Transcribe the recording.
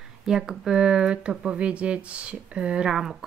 jakby to powiedzieć, ramką.